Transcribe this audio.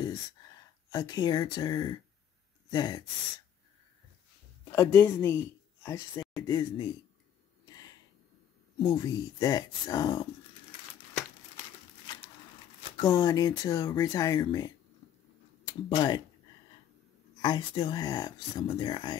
Is a character that's a Disney, I should say a Disney movie that's gone into retirement, but I still have some of their